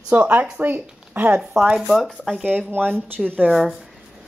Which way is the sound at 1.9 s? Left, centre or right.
Centre.